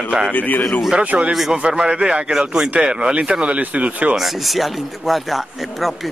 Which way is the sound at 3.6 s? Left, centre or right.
Right.